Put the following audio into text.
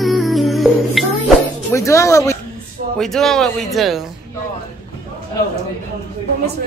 We doing what we do.